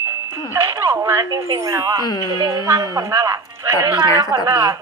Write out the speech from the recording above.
ทั้งสองนะจริงๆแล้วอ่ะจริงๆพี่ฟ้านเป็นคนน่ารัก ตอบดีนะ พี่ฟ้านเป็นคนน่ารัก